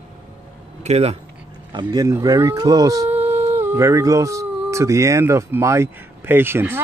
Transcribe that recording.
Kayla, I'm getting very close, very close to the end of my patience.